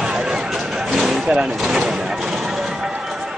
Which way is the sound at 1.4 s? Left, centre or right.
Centre.